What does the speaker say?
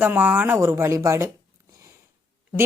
ஒரு வழிபாடு.